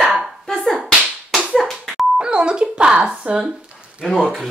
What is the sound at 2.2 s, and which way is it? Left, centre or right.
Speech, centre.